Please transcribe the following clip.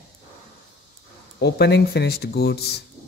Opening finished goods.